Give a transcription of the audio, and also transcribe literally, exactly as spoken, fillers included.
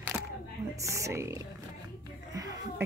Let's see. I